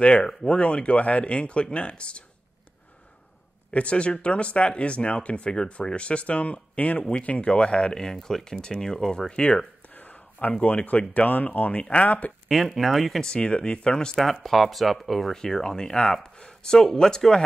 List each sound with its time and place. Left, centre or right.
0.2 s speech: centre
0.5 s speech: left
3.7 s speech: left
7.9 s speech: centre
9.9 s a sound: left
10.9 s speech: left
11.7 s speech: left
12.4 s speech: centre
13.2 s speech: left
14.1 s speech: centre
15.3 s speech: centre